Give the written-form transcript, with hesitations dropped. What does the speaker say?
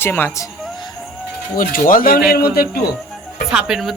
মাছ। ও জল দাওনি এর মধ্যে একটু? সাপের মতো।